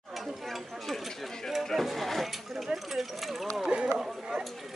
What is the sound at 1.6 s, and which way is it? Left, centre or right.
Speech, centre.